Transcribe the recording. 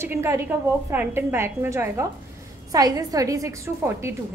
चिकनकारी का work front end back में जाएगा। Sizes 36 to 42।